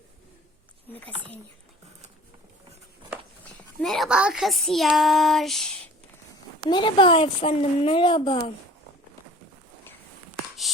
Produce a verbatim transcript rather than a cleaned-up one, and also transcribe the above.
Şimdi kasiyerin yanına. Merhaba kasiyer. Merhaba efendim, merhaba.